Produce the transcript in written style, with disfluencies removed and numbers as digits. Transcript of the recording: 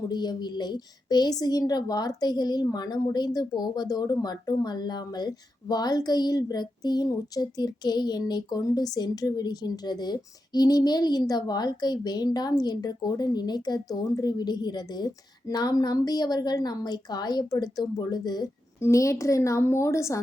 முடியவில்லை. பேசுகின்ற வார்த்தைகளில் மனமுடைந்து போவதோடு மட்டுமல்லாமல் வாழ்க்கையில் விரக்தியின் உச்சத்திற்கே என்னை கொண்டு சென்று விடுகின்றது. இனிமேல் இந்த வாழ்க்கை வேண்டாம் என்று கூட நினைக்க தோன்றிவிடுகிறது. நாம் நம்பியவர்கள் நம்மை காயப்படுத்தும் பொழுது, நேற்று நம்மோடு.